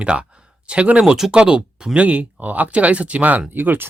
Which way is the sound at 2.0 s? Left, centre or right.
Right.